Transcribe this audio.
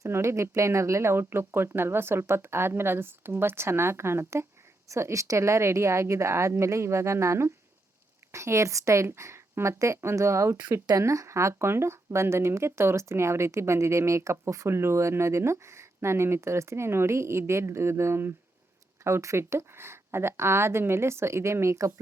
So ನೋಡಿ, lip ಲೈನರಲ್ಲಿ outlook ಕೊಟ್ಟನಲ್ವ, ಸ್ವಲ್ಪ ಹೊತ್ತು ಆದಮೇಲೆ ಅದು ತುಂಬ ಚೆನ್ನಾಗಿ ಕಾಣುತ್ತೆ. ಸೊ ಇಷ್ಟೆಲ್ಲ ರೆಡಿ ಆಗಿದೆ ಆದಮೇಲೆ ಇವಾಗ ನಾನು ಹೇರ್ ಸ್ಟೈಲ್ ಮತ್ತು ಒಂದು ಔಟ್ಫಿಟ್ಟನ್ನು ಹಾಕ್ಕೊಂಡು ಬಂದು ನಿಮಗೆ ತೋರಿಸ್ತೀನಿ ಯಾವ ರೀತಿ ಬಂದಿದೆ ಮೇಕಪ್ಪು ಫುಲ್ಲು ಅನ್ನೋದನ್ನು ನಾನು ನಿಮಗೆ ತೋರಿಸ್ತೀನಿ. ನೋಡಿ, ಇದೇ ಇದು ಔಟ್ಫಿಟ್ಟು. ಅದು ಆದಮೇಲೆ ಸೊ ಇದೇ ಮೇಕಪ್.